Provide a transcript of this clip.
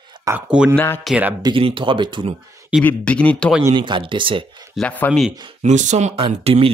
A ko n'a kɛra, Bigini tɔgɔ bɛ tunu. I bɛ Bigini tɔgɔ ɲini ka dɛsɛ. La famille, nous sommes en 2000.